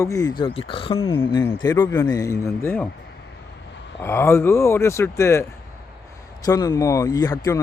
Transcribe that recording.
여기 저기 큰 대로변에 있는데요. 아, 그 어렸을 때 저는 뭐 이 학교는.